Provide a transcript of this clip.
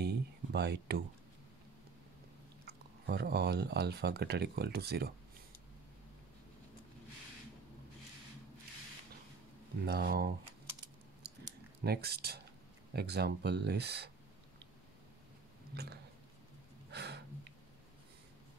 By 2 for all alpha greater equal to 0. Now next example is